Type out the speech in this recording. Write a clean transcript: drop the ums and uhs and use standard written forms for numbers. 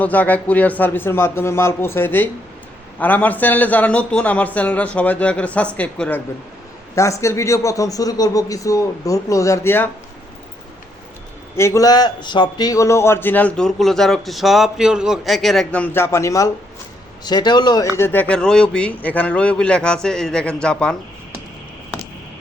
জায়গায় কুরিয়ার সার্ভিসের মাধ্যমে মাল পৌঁছায় দিই। আর আমার চ্যানেলে যারা নতুন, আমার চ্যানেলটা সবাই দয়া করে সাবস্ক্রাইব করে রাখবেন। তা আজকের ভিডিও প্রথম শুরু করব কিছু ডোর ক্লোজার দিয়া। এগুলা সবটি হলো অরিজিনাল ডোর ক্লোজার, সবটি একের একদম জাপানি মাল। সেটা হলো এই যে দেখেন রয়বি, এখানে রয়বি লেখা আছে, এই যে দেখেন জাপান।